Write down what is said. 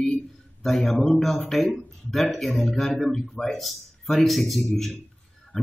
The amount of time that an algorithm requires for its execution.